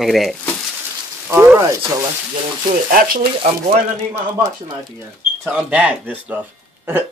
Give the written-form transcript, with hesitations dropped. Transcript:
Look at that. Alright, so let's get into it. Actually, I'm going to need my unboxing knife again to unbag this stuff.